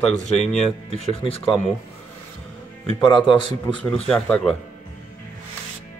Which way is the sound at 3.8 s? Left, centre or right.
Centre.